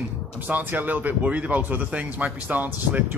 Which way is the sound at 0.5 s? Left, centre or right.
Right.